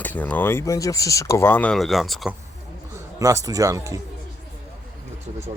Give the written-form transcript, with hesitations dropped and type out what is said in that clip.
Pięknie, no i będzie przyszykowane elegancko. Na studzianki.